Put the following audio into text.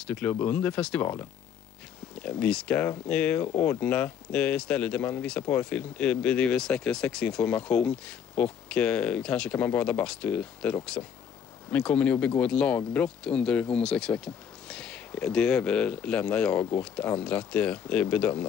Bastuklubb under festivalen? Vi ska ordna ställen där man visar porrfilm, bedriver säker sexinformation och kanske kan man bada bastu där också. Men kommer ni att begå ett lagbrott under homosexveckan? Det överlämnar jag åt andra att bedöma.